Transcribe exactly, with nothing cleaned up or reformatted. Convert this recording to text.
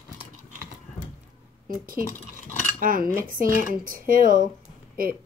And keep um, mixing it until it